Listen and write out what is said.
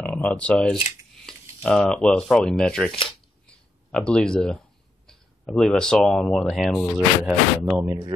An odd size. Well, it's probably metric. I believe I saw on one of the handwheels there it had a millimeters.